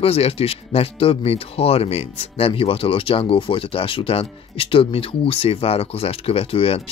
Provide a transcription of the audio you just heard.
Azért is, mert több mint 30 nem hivatalos Django folytatás után, és több mint 20 év várakozást követően.